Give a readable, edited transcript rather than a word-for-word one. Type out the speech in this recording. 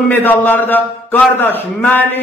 Medalları da qardaş məni.